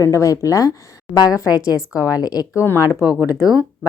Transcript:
రెండు వైపులా బాగా ఫ్రై చేసుకోవాలి. ఎక్కువ మాడిపోకూడదు.